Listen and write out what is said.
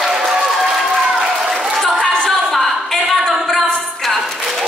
Tokarzowa Ewa Dąbrowska.